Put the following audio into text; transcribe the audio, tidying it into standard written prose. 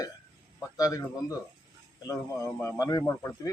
ಭಕ್ತಾದಿಗಳು ಬಂದು ಎಲ್ಲರೂ ಮನವಿ ಮಾಡ್ಕೊಳ್ತೀವಿ.